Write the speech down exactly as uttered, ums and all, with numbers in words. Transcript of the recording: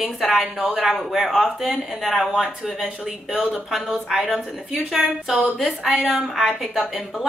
Things that I know that I would wear often and that I want to eventually build upon those items in the future. So this item I picked up in black.